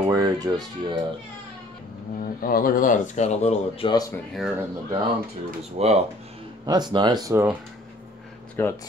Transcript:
Away just yet. Oh, look at that. It's got a little adjustment here in the downtube as well. That's nice. So it's got